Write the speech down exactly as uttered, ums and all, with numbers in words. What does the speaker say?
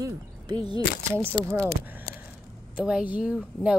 You, be you, change the world the way you know.